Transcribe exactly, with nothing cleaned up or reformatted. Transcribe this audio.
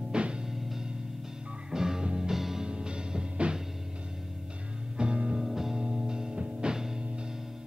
(no speech)